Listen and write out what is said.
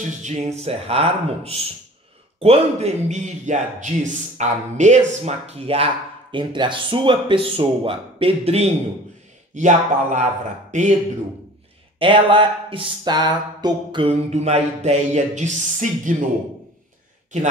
Antes de encerrarmos, quando Emília diz a mesma que há entre a sua pessoa, Pedrinho, e a palavra Pedro, ela está tocando na ideia de signo, que na